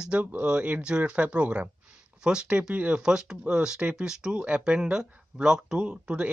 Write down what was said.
The 8085 program. First step is to append the block 2 to the.